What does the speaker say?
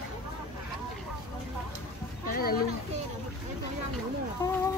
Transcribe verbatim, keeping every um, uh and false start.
ได้เลยลุง